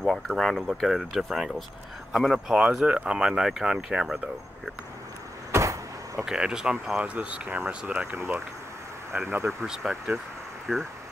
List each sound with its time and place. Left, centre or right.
0.0 s speech: centre
5.5 s vehicle: right
6.2 s speech: centre
7.0 s speech: centre
8.1 s speech: right
9.7 s speech: centre
10.7 s speech: centre